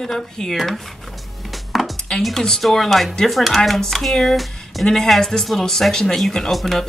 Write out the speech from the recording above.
It up here, and you can store like different items here, and then it has this little section that you can open up.